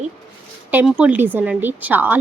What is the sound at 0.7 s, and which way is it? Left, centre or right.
A woman's voice, centre.